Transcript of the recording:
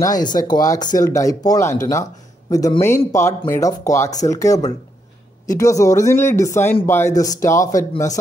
Is a coaxial dipole antenna with the main part made of coaxial cable. It was originally designed by the staff at.